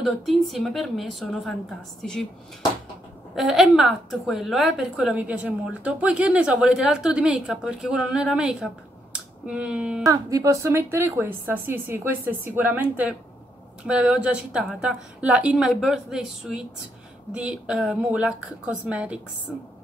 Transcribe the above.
Prodotti insieme per me sono fantastici. È matte quello, per quello mi piace molto. Poi che ne so, volete l'altro di make up? Perché quello non era make up. Ah, vi posso mettere questa, sì, questa è sicuramente, ve l'avevo già citata, la In My Birthday Suite di Mulac Cosmetics.